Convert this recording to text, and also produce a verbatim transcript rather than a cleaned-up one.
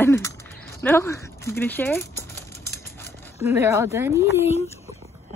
No? You gonna share? They're all done eating.